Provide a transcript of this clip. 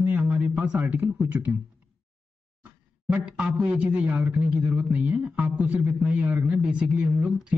हमारे पास आर्टिकल हो चुके हैं। बट आपको ये चीजें याद रखने की जरूरत नहीं है, आपको सिर्फ इतना ही याद रखना है। बेसिकली हम लोग।